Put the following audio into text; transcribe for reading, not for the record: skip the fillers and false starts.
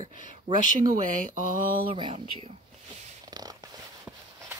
Rushing away all around you.